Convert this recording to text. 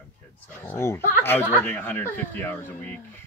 Kids. So I was working 150 hours a week.